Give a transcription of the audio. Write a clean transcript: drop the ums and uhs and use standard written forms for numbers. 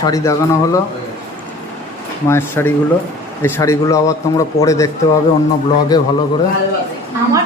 শাড়ি দেখানো হলো, মায়ের শাড়িগুলো। এই শাড়িগুলো আবার তোমরা পরে দেখতে পাবে অন্য ব্লগে ভালো করে। আমার।